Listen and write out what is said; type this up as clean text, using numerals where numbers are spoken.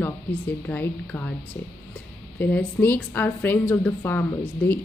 लौकी से, dried guard से। फिर है snakes are friends of the farmers, they